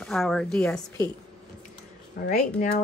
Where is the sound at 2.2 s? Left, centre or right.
Left.